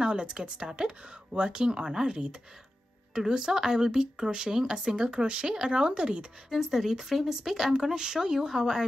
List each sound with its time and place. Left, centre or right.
0.0 s speech: right
6.5 s speech: centre